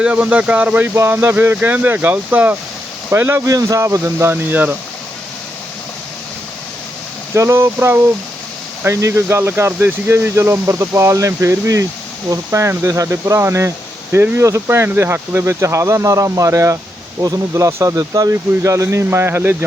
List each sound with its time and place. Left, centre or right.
0.0 s speech: centre
3.4 s speech: right
7.3 s speech: right